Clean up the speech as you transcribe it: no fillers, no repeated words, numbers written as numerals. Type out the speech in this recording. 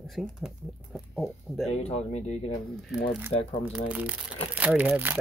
See? Oh, yeah, you're taller than me, dude. You can have more back problems than I do. I already have.